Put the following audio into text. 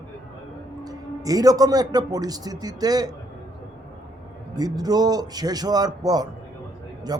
এইরকম একটা পরিস্থিতিতে বিদ্রোহ শেষ হওয়ার পর।